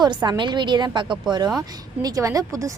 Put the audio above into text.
ஒரு சமையல் வீடியோ தான் பார்க்க போகிறோம். இன்றைக்கி வந்து புதுசாக.